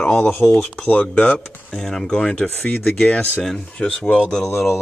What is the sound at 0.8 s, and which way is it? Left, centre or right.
Speech, left.